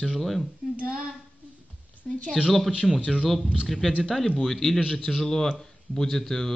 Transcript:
Тяжело им? Да. Сначала. Тяжело почему? Тяжело скреплять детали будет или же тяжело будет?